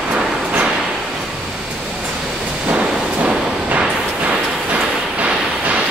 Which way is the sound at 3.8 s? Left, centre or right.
Right.